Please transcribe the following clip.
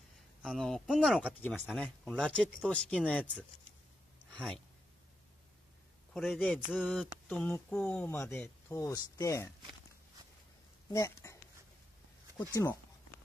こんなのを買ってきましたね。このラチェット式のやつ。はい。これでずーっと向こうまで通して、で、こっちも。